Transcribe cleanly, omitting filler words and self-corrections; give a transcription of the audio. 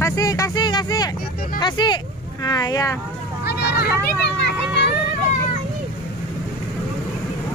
Kasih, kasih, kasih. Kasih. Nah, ya.